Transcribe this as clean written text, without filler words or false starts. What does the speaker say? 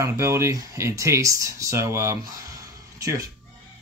Accountability and taste. So, cheers.